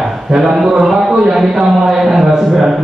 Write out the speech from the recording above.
Dalam kurun waktu yang kita mulai tanggal 19.